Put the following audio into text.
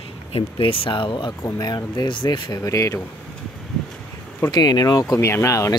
He empezado a comer desde febrero, porque en enero no comía nada.